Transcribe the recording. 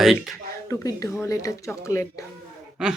টুপির ঢোল, এটা চকলেট।